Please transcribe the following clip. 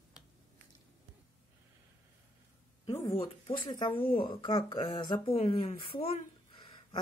Ну вот, после того, как заполнен фон,